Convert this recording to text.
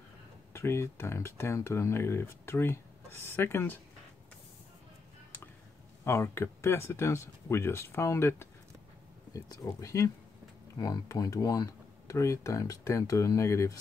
3 times 10 to the negative 3 seconds. Our capacitance, we just found it, it's over here, 1.13 times 10 to the negative